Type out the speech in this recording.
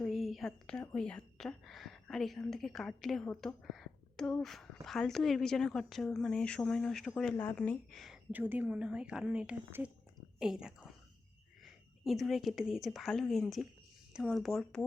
এই হাতটা ওই হাতটা, আর এখান থেকে কাটলে হতো। তো ফালতু এর পিছনে খরচা মানে সময় নষ্ট করে লাভ নেই যদি মনে হয়, কারণ এটা হচ্ছে এই দেখো ইঁদুরে কেটে দিয়েছে, ভালো গেঞ্জি। তো আমার বর।